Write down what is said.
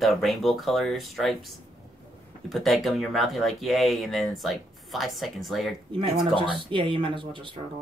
The rainbow color stripes. You put that gum in your mouth, you're like, yay, and then it's like 5 seconds later, it's You might want to gone. just, yeah, you might as well just throw it away.